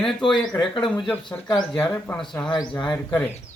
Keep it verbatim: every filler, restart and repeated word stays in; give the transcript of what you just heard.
એને તો એક રેકર્ડ મુજબ સરકાર જ્યારે પણ સહાય જાહેર કરે.